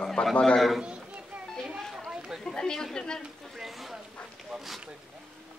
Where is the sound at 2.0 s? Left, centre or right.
Centre.